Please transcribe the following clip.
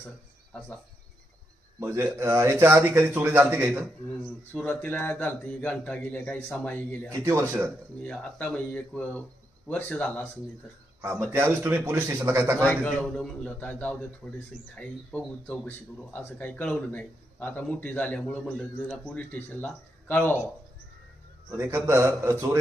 असा. म्हणजे याच्या आधी कधी चोरी झाली का इथं? सुरुवातीला झालती, घंटा गेल्या, काही समाई गेल्या. किती वर्ष झाली? मी आता म्हणजे एक वर्ष झालं असं नाही तर. हा, मग त्यावेळेस तुम्ही पोलीस स्टेशनला काय तक्रार दिली? नाही कळवलं, म्हणलं तर जाऊ दे, थोडेसे काही बघू, चौकशी करू, असं काही कळवलं नाही. आता मोठी झाल्यामुळं म्हणलं जरा पोलीस स्टेशनला कळवावं. तर एकंदर चोरी.